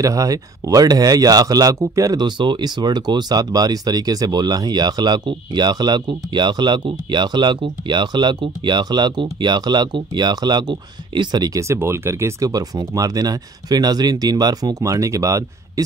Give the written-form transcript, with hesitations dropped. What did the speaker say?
रहा है। वर्ड है या अखलाकू। प्यारे दोस्तों, इस वर्ड को 7 बार इस तरीके से बोलना है, या अखलाकू या अखलाकू या अखलाकू या अखलाकू या अखलाकू या अखलाकू या अखलाकू या अखलाकू, इस तरीके से बोल करके इसके ऊपर फूंक मार देना है। फिर नाज़रीन 3 बार फूंक मारने के बाद इस